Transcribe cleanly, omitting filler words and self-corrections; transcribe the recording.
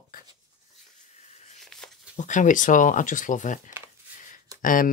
Look how it's all, I just love it.